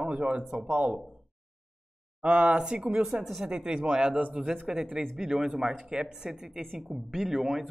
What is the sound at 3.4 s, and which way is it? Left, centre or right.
Speech, right.